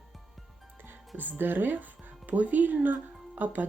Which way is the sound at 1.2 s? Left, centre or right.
Right.